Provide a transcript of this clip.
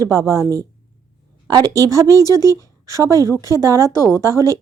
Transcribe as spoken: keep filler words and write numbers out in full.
বাবা আমি। আর এভাবেই যদি সবাই রুখে দাঁড়াতো তাহলে।